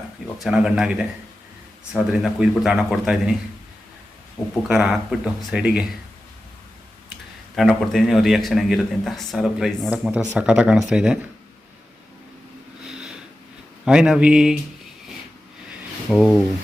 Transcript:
ಇವಾಗ ಚೆನ್ನಾಗಿ ಹಣ್ಣಾಗಿದೆ. ಸೊ ಅದರಿಂದ ಕುಯ್ದ್ಬಿಟ್ಟು ತಗೊಂಡೋಗಿ ಕೊಡ್ತಾಯಿದ್ದೀನಿ. ಉಪ್ಪು ಖಾರ ಹಾಕ್ಬಿಟ್ಟು ಸೈಡಿಗೆ ತಗೊಂಡೋಗಿ ಕೊಡ್ತಾಯಿದ್ದೀನಿ. ಅವ್ರ ರಿಯಾಕ್ಷನ್ ಹೆಂಗಿರುತ್ತೆ ಅಂತ ಸರ್ಪ್ರೈಸ್. ನೋಡೋಕೆ ಮಾತ್ರ ಸಖತ್ತಾಗಿ ಕಾಣಿಸ್ತಾ ಇದೆ. ಹಾಯ್ ನವಿ. ಓ.